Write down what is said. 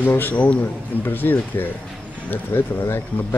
Conosco uno in Brasile che l'atleta non è come.